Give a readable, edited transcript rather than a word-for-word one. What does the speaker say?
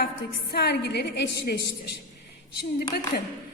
Sergileri eşleştir. Şimdi bakın.